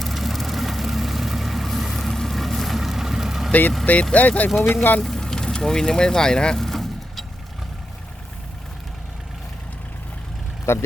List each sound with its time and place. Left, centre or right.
0.0 s vehicle: centre
4.1 s speech: left
4.4 s speech: centre
4.7 s speech: left
5.0 s vehicle: centre
10.7 s speech: left